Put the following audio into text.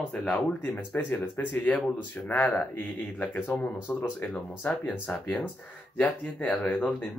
De la última especie, la especie ya evolucionada y la que somos nosotros, el Homo sapiens sapiens, ya tiene alrededor de